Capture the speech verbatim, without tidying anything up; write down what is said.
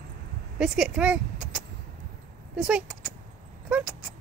Biscuit, come here. This way. Come on.